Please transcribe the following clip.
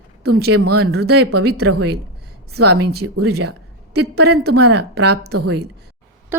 तुमचे मन, हृदय पवित्र होईल. स्वामींची ऊर्जा तिथपर्यंत तुम्हाला प्राप्त होईल.